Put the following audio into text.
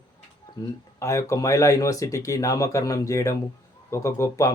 ఆ యొక్క మహిళా యూనివర్సిటీకి నామకరణం చేయడము ఒక గొప్ప.